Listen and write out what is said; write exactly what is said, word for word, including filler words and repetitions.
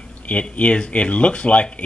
It is, it looks like